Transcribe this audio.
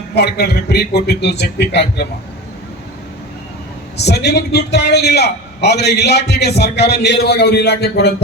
ಮಾಡ್ಕೊಂಡ್ರೆ ಫ್ರೀ ಕೊಟ್ಟಿದ್ದು ಶಕ್ತಿ ಕಾರ್ಯಕ್ರಮ. ನಿಮಗ್ ದುಡ್ಡು ತಗೊಳ್ಳೋದಿಲ್ಲ, ಆದ್ರೆ ಇಲಾಖೆಗೆ ಸರ್ಕಾರ ನೇರವಾಗಿ ಅವ್ರ ಇಲಾಖೆ ಕೊಡಂತ.